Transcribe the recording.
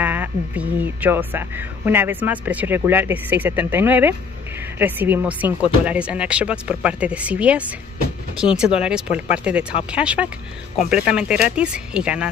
Maravillosa. Una vez más, precio regular $16.79. Recibimos $5 en Extra Bucks por parte de CVS, $15 por parte de Top Cashback, completamente gratis y ganancia.